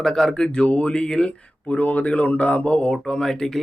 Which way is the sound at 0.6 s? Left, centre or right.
Left.